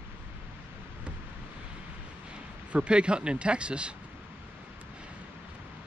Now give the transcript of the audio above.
For pig hunting in Texas.